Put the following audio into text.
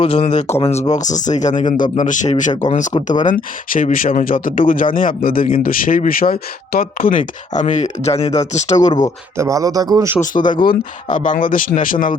জন্য comments box আছে, এখানে কিন্তু আপনারা সেই বিষয়ে কমেন্টস করতে পারেন। সেই বিষয়ে আমি যতটুকু জানি আপনাদের কিন্তু সেই বিষয় তাৎক্ষণিক আমি জানিয়ে দেওয়ার চেষ্টা করব। তাই ভালো থাকুন, সুস্থ থাকুন। আর বাংলাদেশ ন্যাশনাল।